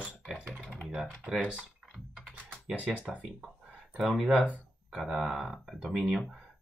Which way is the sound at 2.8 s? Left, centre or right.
Right.